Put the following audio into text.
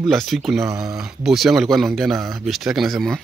Last week kuna boss yangu alikuwa anaongea na best yake, anasema.